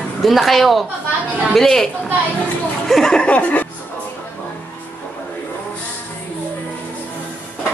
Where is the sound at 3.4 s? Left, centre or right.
Left.